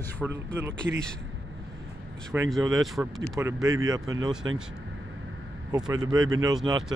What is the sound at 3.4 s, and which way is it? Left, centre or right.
Speech, centre.